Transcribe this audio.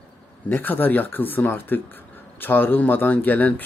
Ne kadar yakınsın artık. Çağrılmadan gelen.